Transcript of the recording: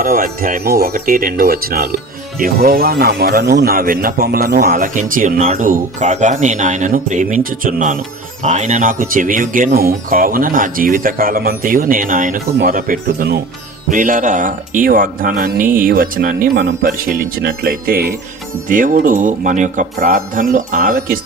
6వ అధ్యాయము 1-2 వచనాలు. యెహోవా నా మొరను నా విన్నపములను ఆలకించి ఉన్నాడు, కాగా నేను ఆయనను ప్రేమించుచున్నాను. ఆయన నాకు చెవియొగ్గెను, కావున నా జీవితకాలమంతయు నేను ఆయనకు మొరపెట్టుదును. ప్రియులారా, ఈ వాగ్దానాన్ని, ఈ వచనాన్ని మనం పరిశీలించినట్లయితే దేవుడు మన యొక్క ప్రార్థనలు.